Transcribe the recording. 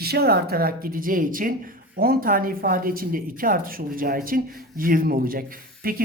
İkişer artarak gideceği için 10 tane ifade içinde 2 artış olacağı için 20 olacak. Peki.